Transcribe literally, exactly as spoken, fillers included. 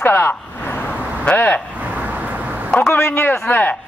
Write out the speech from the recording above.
から、ええ、国民にですね。